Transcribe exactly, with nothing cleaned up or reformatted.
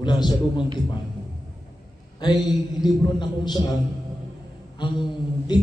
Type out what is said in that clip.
Mula sa Lumang Tipan ay libro na kung saan ang.